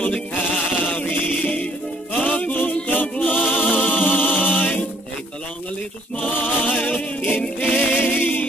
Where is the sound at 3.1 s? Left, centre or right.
Left.